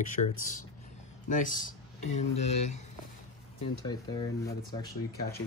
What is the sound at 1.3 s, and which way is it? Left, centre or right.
Speech, centre.